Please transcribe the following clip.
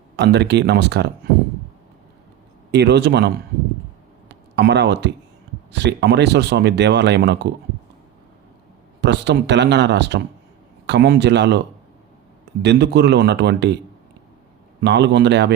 అందరికీ నమస్కారం. ఈరోజు మనం అమరావతి శ్రీ అమరేశ్వర స్వామి దేవాలయమునకు ప్రస్తుతం తెలంగాణ రాష్ట్రం ఖమ్మం జిల్లాలో దెందుకూరులో ఉన్నటువంటి 450.